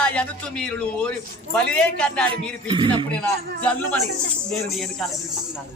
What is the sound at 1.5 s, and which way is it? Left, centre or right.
Music, centre.